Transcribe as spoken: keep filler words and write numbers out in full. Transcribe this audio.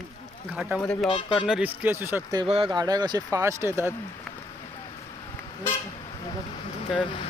घाटामध्ये blog करणं risky असू शकते. बघा, गाड्या कसे फास्ट येतात. तर.